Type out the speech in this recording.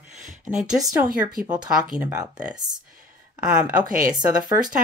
And I just don't hear people talking about this. Okay, so the first time